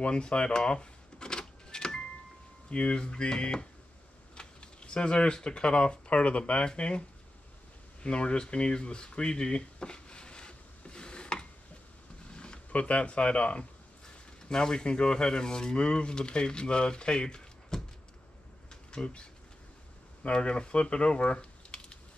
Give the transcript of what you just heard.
One side off. Use the scissors to cut off part of the backing, and then we're just going to use the squeegee, put that side on. Now we can go ahead and remove the tape. Oops. Now we're going to flip it over.